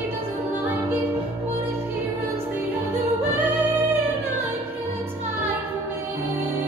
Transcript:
Doesn't like it? What if he runs the other way and I can't hide from him?